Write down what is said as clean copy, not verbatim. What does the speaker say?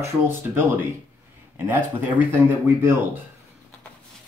Structural stability, and that's with everything that we build.